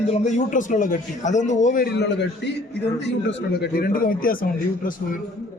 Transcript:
வந்து யூட்ரஸ்ல உள்ள கட்டி, அது வந்து ஓவேரியில் உள்ள கட்டி, இது வந்து யூட்ரஸ்ல உள்ள கட்டி. ரெண்டுக்கும் வித்தியாசம் உண்டு. யூட்ரஸ்.